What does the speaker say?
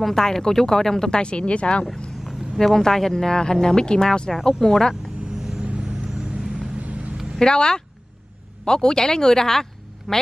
Bông tai là cô chú coi bông tai xịn dễ sợ không? Đeo bông tai hình Mickey Mouse nè, Út mua đó. Thì đâu á? Bỏ củi chạy lấy người rồi hả? Mẹ.